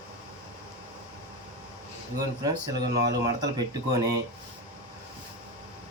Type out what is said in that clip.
ఇదిగోండి ఫ్రెండ్స్, ఇలాగ 4 మడతలు పెట్టుకొని.